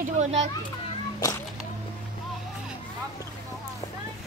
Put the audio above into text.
Doing nothing.